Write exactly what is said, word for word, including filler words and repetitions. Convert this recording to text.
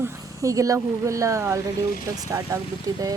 ಈಗೆಲ್ಲ ಹೂವೆಲ್ಲ already ಉದ್ರಕ್ಕೆ start ಆಗಿಬಿಟ್ಟಿದೆ.